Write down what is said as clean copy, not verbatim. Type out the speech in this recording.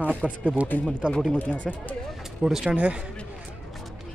आप कर सकते हैं बोटिंग, मल्लीताल बोटिंग होती है यहाँ से। बोट स्टैंड है।